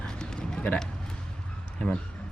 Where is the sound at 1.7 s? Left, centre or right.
Left.